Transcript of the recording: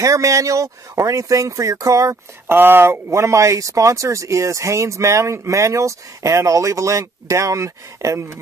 Repair manual or anything for your car, one of my sponsors is Haynes Manuals, and I'll leave a link down and